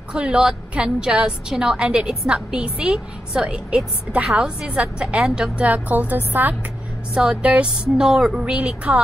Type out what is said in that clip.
Kulot can just, you know, and it's not busy. So it's the house is at the end of the cul-de-sac, so there's no really car.